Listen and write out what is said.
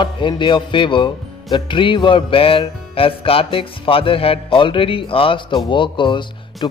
In their favor. The trees were bare as Kartik's father had already asked the workers to